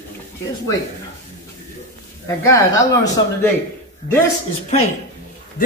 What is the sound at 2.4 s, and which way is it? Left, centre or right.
Speech, centre.